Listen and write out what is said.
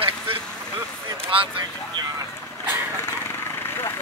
Jak to je prostě plácek všichni.